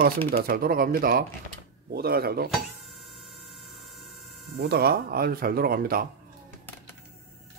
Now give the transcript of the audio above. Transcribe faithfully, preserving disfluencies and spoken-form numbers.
돌아갔습니다. 잘 돌아갑니다. 모다가 잘 돌아, 모다가 아주 잘 돌아갑니다.